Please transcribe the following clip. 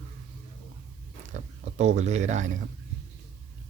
ครับ auto ไปเลยก็ได้นะครับ